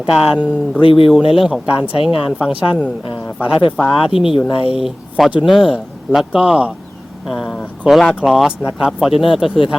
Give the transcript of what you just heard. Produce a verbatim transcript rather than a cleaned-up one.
การรีวิวในเรื่องของการใช้งานฟังก์ชันอ่าฝาท้ายไฟฟ้าที่มีอยู่ใน Fortuner แล้วก็ Corolla Cross นะครับ Fortuner ก็คือทั้ง